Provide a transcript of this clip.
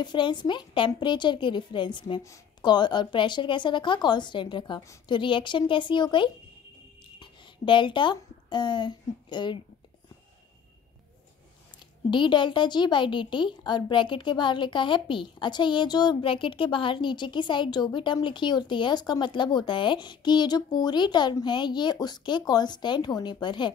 Reference में, temperature के reference में, और प्रेशर कैसा रखा, कांस्टेंट रखा। तो रिएक्शन कैसी हो गई, delta d delta G by dt और ब्रैकेट के बाहर लिखा है P। अच्छा, ये जो ब्रैकेट के बाहर नीचे की साइड जो भी टर्म लिखी होती है उसका मतलब होता है कि ये जो पूरी टर्म है ये उसके कांस्टेंट होने पर है।